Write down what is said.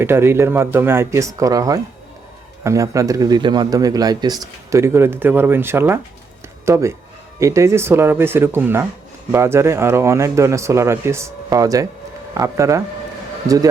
এটা রিলের মাধ্যমে আইপিএস করা হয়। আমি আপনাদেরকে রিলের মাধ্যমে এগুলো আইপিএস তৈরি করে দিতে পারবো ইনশাল্লাহ। তবে এটাই যে সোলার আইপিএস এরকম না, বাজারে আরও অনেক ধরনের সোলার আইপিএস পাওয়া যায়। আপনারা যদি